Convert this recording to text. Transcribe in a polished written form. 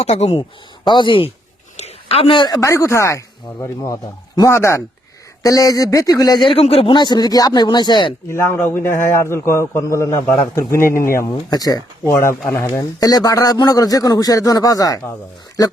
কথা কমু। বাবাজি, আপনার বাড়ি কোথায়? আমার বাড়ি মহাদান। মহাদান। তাহলে এই যে বেতিগুলো যে এরকম করে বুনাইছেন, এটা কি আপনি বুনাইছেন? ইলা আমরা বুনে হয় আরজুল কোন বলে না বাড়ার তোর বুনে নিয়ে আমু। আচ্ছা। ওরা আনা হবেন। তাহলে বাটারা মনে করো যে কোনো হুশিয়ারি দোকানে পাওয়া যায়। পাওয়া যায়। তাহলে।